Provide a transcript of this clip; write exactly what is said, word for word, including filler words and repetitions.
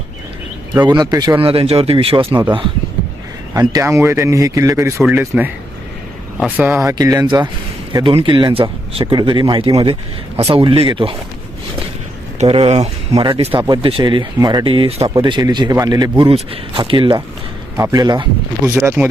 रघुनाथ पेशव्यांना त्यांच्यावरती विश्वास नव्हता आणि त्यामुळे त्यांनी हे किल्ले कधी सोडलेच नाही. असा हा किल्ल्यांचा, या दोन किल्ल्यांचा शक्यतो तरी माहितीमध्ये असा उल्लेख येतो. तर अ, मराठी स्थापत्यशैली मराठी स्थापत्यशैलीचे हे बांधलेले बुरुज, हा किल्ला आपल्याला गुजरातमध्ये.